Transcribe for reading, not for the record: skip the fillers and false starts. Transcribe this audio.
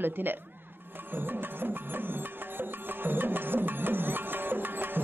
செலுத்தினர்.